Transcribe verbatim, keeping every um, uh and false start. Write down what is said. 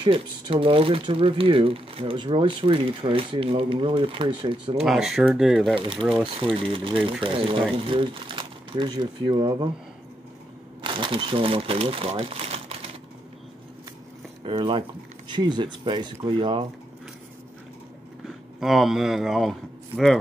Chips to Logan to review. That was really sweet of you, Tracy, and Logan really appreciates it a lot. I sure do. That was really sweet of you to do, Tracy. Okay, Logan, Thank you. Here's, here's you a few of them. I can show them what they look like. They're like Cheez-Its, basically, y'all. Oh, man. Oh, they're